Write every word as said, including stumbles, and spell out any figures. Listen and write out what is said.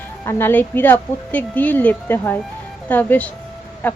আর নাহলে এই পীড়া প্রত্যেক দিন লেপতে হয়। তা বেশ।